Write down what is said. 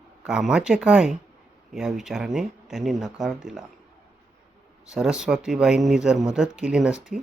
कामाचे काय या विचाराने त्यांनी नकार दिला. सरस्वतीबाईंनी जर मदत केली नसती.